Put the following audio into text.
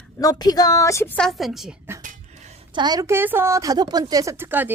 높이가 14cm. 자, 이렇게 해서 다섯 번째 세트까지.